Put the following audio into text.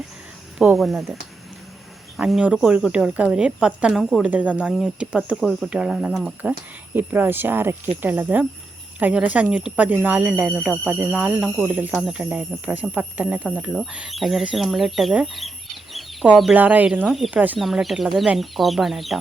പോകുന്നത്. 500 കോഴിക്കുട്ടികൾക്ക് അവർ 10 എണ്ണം കൂടുതൽ തന്നു. 510 കോഴിക്കുട്ടികളാണ് നമുക്ക് ഇപ്രാവശ്യം ഇറക്കിയിട്ടുള്ളത്. കഴിഞ്ഞ പ്രാവശ്യം 514 ഉണ്ടായിരുന്നു കേട്ടോ. 14 എണ്ണം കൂടുതൽ തന്നിട്ടുണ്ടായിരുന്നു. ഇപ്രാവശ്യം 10 എണ്ണേ തന്നിട്ടുള്ളൂ. കഴിഞ്ഞ പ്രാവശ്യം നമ്മളിട്ടത് കോബ്ലാറായിരുന്നു. ഇപ്രാവശ്യം നമ്മളിട്ടിട്ടുള്ളത് വെൻകോബാണ് കേട്ടോ.